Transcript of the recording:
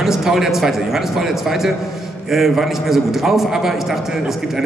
Johannes Paul II. Johannes Paul II. War nicht mehr so gut drauf, aber ich dachte, es gibt eine